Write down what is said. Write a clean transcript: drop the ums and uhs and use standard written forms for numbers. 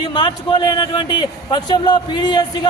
మార్చుకోలేనటువంటి పక్షంలో పీడిఎస్సిగా.